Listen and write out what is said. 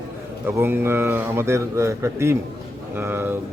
এবং আমাদের একটা টিম।